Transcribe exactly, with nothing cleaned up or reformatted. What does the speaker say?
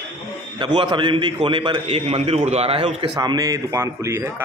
डबुआ सब्जी मंडी कोने पर एक मंदिर गुरुद्वारा है, उसके सामने ये दुकान खुली है।